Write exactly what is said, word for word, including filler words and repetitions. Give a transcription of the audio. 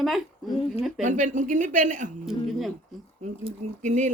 ไหมอืมกินไม่เป็น มันเป็นมันกินไม่เป็นเนี่ย อืมกินเนี่ย กินนี่